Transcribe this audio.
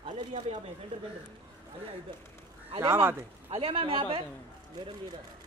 आलिया जी यहाँ पे, centre centre. Alia इधर। क्या बात है। आलिया मैम यहाँ पे। मैडम जी इधर।